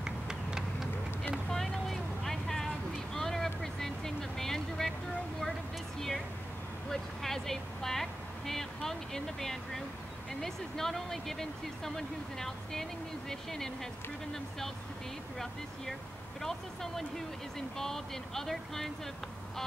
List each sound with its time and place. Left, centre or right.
0.0 s a sound: centre
1.5 s vehicle: centre
5.9 s vehicle: centre
10.4 s speech: centre
15.3 s speech: centre